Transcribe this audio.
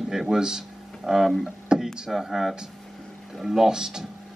It was Peter had lost.